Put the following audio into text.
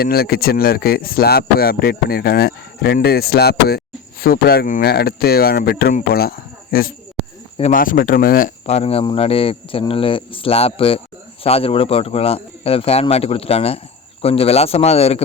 ஜன்னல் கிச்சனில் இருக்குது. ஸ்லாப்பு அப்டேட் பண்ணியிருக்காங்க. ரெண்டு ஸ்லாப்பு சூப்பராக இருக்குங்க. அடுத்து வாங்க பெட்ரூம் போகலாம். இது மாஸ்டர் பெட்ரூமு பாருங்கள். முன்னாடி ஜன்னல், ஸ்லாப்பு, சார்ஜர் கூட போட்டுக்கலாம். இதில் ஃபேன் மாட்டி கொடுத்துட்டாங்க. கொஞ்சம் விலாசமாக இருக்குது.